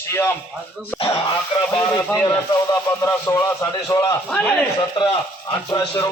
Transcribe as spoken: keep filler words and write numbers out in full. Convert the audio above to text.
श्याम अकरा, बारा, तेरा, चौदा, पंधरा, सोळा, साडे सोळा, सतरा, अठराशे.